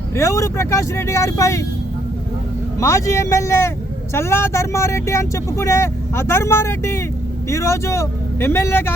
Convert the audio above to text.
రేవూరి ప్రకాష్ రెడ్డి గారిపై మాజీ ఎమ్మెల్యే చల్లా ధర్మారెడ్డి అని చెప్పుకునే అధర్మారెడ్డి ఈరోజు ఎమ్మెల్యే.